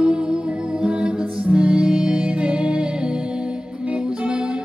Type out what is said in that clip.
I could stay there, close my